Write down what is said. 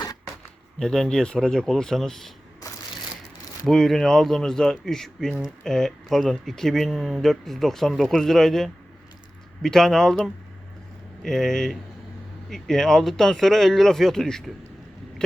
Neden diye soracak olursanız bu ürünü aldığımızda 3000 pardon 2499 liraydı. Bir tane aldım. Aldıktan sonra 50 lira fiyatı düştü.